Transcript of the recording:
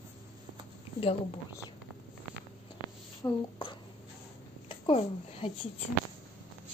Голубой. Лук. Какой вы хотите?